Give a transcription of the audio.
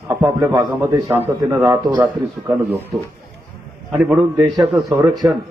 आपापल्या भागामध्ये शांततेनं राहतो, रात्री सुखानं झोपतो आणि म्हणून देशाचं संरक्षण.